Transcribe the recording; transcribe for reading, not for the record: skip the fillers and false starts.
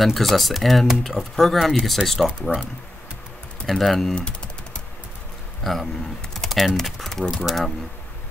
Then, because that's the end of the program, you can say stop run. And then end program.